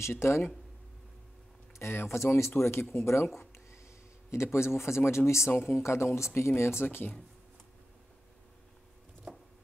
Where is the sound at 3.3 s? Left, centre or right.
Left.